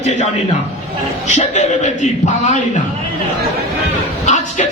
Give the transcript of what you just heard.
জানি না, সে দেবে বেটি পালাই না। আজকে।